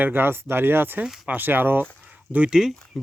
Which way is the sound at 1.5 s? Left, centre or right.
Right.